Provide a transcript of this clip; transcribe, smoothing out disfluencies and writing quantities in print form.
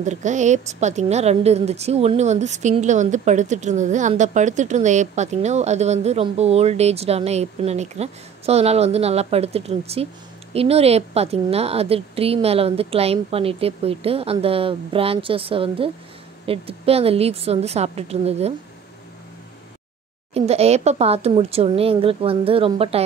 வந்திருக்கேன். ஏப்ஸ் பார்த்திங்கன்னா ரெண்டு இருந்துச்சு. ஒன்று வந்து ஸ்விங்கில் வந்து படுத்துட்டு இருந்தது. அந்த படுத்துட்டு இருந்த ஏப் பார்த்திங்கன்னா அது வந்து ரொம்ப ஓல்ட் ஏஜ்டான ஏப்புன்னு நினைக்கிறேன். ஸோ அதனால் வந்து நல்லா படுத்துட்டு இருந்துச்சு. இன்னொரு ஏப் பார்த்திங்கன்னா அது ட்ரீ மேலே வந்து கிளைம் பண்ணிகிட்டே போயிட்டு அந்த பிரான்ச்சஸை வந்து எடுத்துகிட்டு போய் அந்த லீவ்ஸ் வந்து சாப்பிட்டுட்டு இருந்தது. இந்த ஏப்பை பார்த்து முடிச்ச உடனே எங்களுக்கு வந்து ரொம்ப.